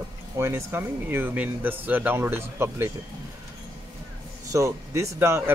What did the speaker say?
When it's coming, you mean this download is completed. So this